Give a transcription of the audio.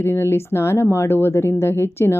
ನೀರಿನಲ್ಲಿ ಸ್ನಾನ ಮಾಡುವುದರಿಂದ ಹೆಚ್ಚಿನ.